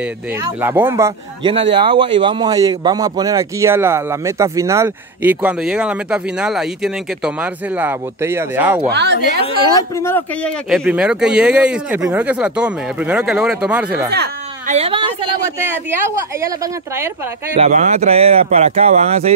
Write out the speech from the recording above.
De la bomba llena de agua y vamos a poner aquí ya la meta final, y cuando llegan a la meta final ahí tienen que tomarse la botella de agua. Ah, es el primero que llegue aquí. El primero que llegue y el primero que se la tome, el primero que logre tomársela. O sea, allá van a hacer la botella de agua, ellas la van a traer para acá. La van a traer para acá, van a seguir.